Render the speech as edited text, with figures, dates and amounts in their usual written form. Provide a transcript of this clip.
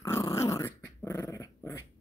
(no speech)